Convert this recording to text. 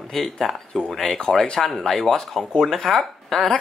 ที่จะอยู่ในคอลเลกชัน Light Watch ของคุณนะครับถ้า